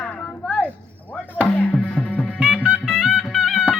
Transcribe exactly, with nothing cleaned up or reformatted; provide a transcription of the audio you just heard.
ஓட்டு போடுங்க.